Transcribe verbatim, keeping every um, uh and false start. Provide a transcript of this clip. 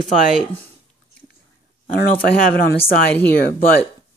If I, I don't know if I have it on the side here, but.